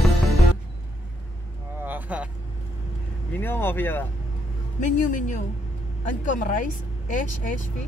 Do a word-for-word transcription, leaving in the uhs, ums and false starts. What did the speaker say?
آه. منيو ما في هذا. Menu menu. عندكم rice؟ إيش إيش في؟